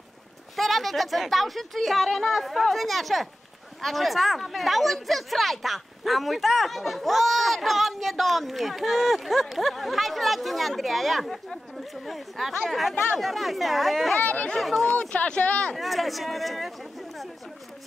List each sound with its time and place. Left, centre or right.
0.6 s speech: centre
14.1 s speech: left
14.6 s speech: centre
14.9 s speech: left
15.7 s speech: centre